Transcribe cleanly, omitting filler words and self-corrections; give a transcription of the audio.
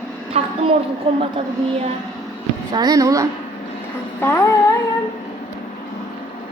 Taktım Mortal Kombat'a bugün ya. Sana ne ulan? Tamam.